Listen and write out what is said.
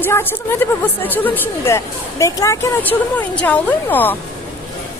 Oyuncağı açalım hadi babası, açalım şimdi. Beklerken açalım oyuncağı, olur mu?